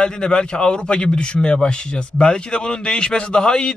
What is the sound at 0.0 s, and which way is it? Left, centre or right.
A man's voice, left.